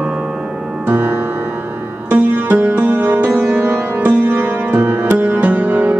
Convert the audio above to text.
(no speech)